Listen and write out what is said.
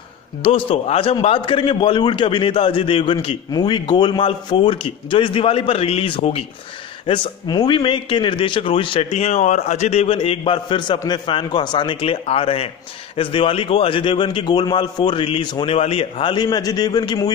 दोस्तों, आज हम बात करेंगे बॉलीवुड के अभिनेता अजय देवगन की मूवी गोलमाल 4 की, जो इस दिवाली पर रिलीज होगी। इस मूवी में के निर्देशक रोहित शेट्टी हैं और अजय देवगन एक बार फिर से अपने फैन को हंसाने के लिए आ रहे हैं। इस दिवाली को अजय देवगन की गोलमाल 4 रिलीज होने वाली है। हाल ही में अजय देवगन की मूवी